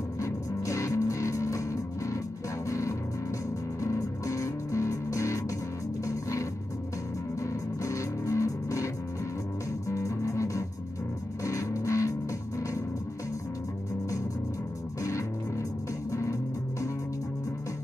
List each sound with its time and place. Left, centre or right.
0.2 s music: left
15.0 s music: left